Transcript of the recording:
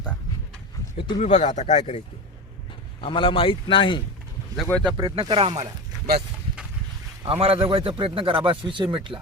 हे तुम्ही बघा आता काय करायचं ते. आम्हाला माहीत नाही. जगवायचा प्रयत्न करा आम्हाला, बस. आम्हाला जगवायचा प्रयत्न करा, बस, विषय मिटला.